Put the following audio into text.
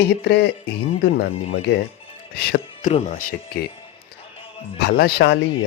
ಸ್ನೇಹಿತರೆ, ಇಂದು ನಾನು ನಿಮಗೆ ಶತ್ರುನಾಶಕ್ಕೆ ಬಲಶಾಲಿ.